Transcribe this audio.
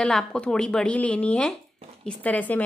आपको थोड़ी बड़ी लेनी है। इस तरह से मैं।